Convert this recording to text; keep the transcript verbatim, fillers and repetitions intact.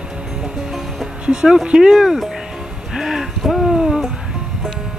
She's so cute. Oh.